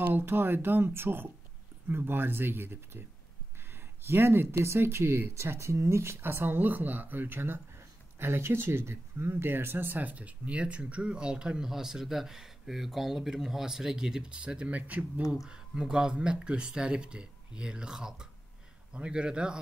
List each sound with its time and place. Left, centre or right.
0.0 s speech: right
15.4 s speech: centre